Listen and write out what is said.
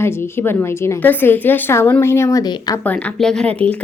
भाजी ही बनवायची नाही. तसेच या श्रावण महिन्यामध्ये आपण आपल्या घरातील